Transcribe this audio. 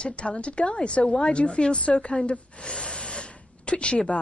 Talented guy. So why do you feel so kind of twitchy about